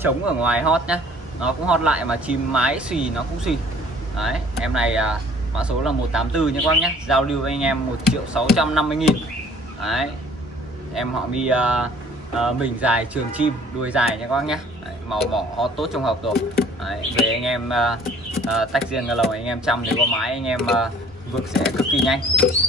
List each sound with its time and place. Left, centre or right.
0.0 s speech: centre